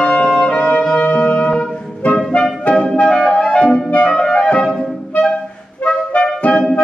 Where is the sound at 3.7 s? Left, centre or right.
Centre.